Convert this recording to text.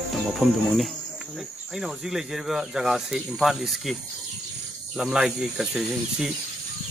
ꯃꯐꯝꯗꯨꯃꯛꯅꯤ꯫ ꯑꯩꯅ ꯍꯧꯖꯤꯛ ꯂꯩꯖꯔꯤꯕ ꯖꯒꯥꯁꯤ ꯏꯝꯐꯥꯜ ꯏꯁꯀꯤ ꯂꯝꯂꯥꯏꯒꯤ ꯀꯟꯁꯇꯤꯇ꯭ꯌꯨꯑꯦꯟꯁꯤ꯫